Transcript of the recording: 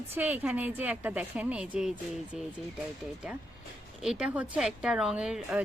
হচ্ছে এখানে এই যে একটা দেখেন, এই যে এই যে এই যে এই যে এটা এটা এটা এটা হচ্ছে একটা রঙের।